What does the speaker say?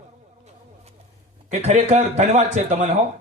કે ખરેખર ધન્યવાદ છે તમને હો.